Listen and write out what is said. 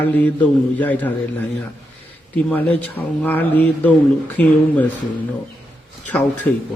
5 4 3လို့ရိုက်ထားတဲ့ line ကဒီမှာလဲ6 5 4 3လို့ခင်းအောင်မယ်ဆိုရင်တော့6ထိပ်ပေါ့။